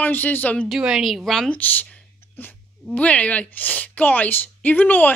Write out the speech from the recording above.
Since I'm doing any rants. But anyway, guys, even though I